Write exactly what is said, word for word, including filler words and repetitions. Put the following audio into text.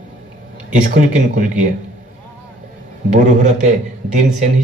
School kin kulkiya. Buru horate din sen.